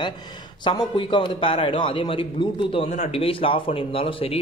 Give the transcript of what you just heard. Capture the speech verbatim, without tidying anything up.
செம குயிக்காக வந்து பேர் ஆகிடும். அதே மாதிரி ப்ளூடூத்தை வந்து நான் டிவைஸில் ஆஃப் பண்ணியிருந்தாலும் சரி.